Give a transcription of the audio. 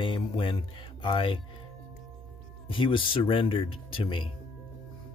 Name when he was surrendered to me.